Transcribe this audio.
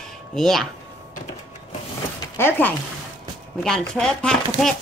Yeah. Okay. We got a 12-pack of pet